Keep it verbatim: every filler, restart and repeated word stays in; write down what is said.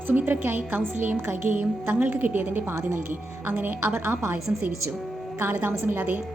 സുമിത്രയ്ക്കായി കൗസല്യയും കൈകേയിയും തങ്ങൾക്ക് കിട്ടിയതിന്റെ പാതി നൽകി. അങ്ങനെ അവർ ആ പായസം സേവിച്ചു. കാലതാമസമില്ലാതെ.